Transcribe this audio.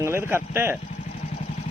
లేదు, కరెక్టే.